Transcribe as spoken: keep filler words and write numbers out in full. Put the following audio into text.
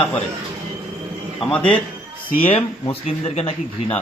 করে। আমাদের সিএম মুসলিমদেরকে নাকি ঘৃণা।